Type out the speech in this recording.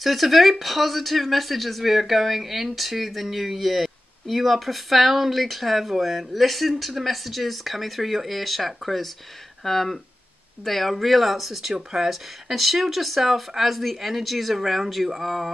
So it's a very positive message as we are going into the new year. You are profoundly clairvoyant. Listen to the messages coming through your ear chakras. They are real answers to your prayers. And shield yourself as the energies around you are.